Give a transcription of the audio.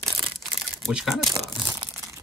which kind of sucks.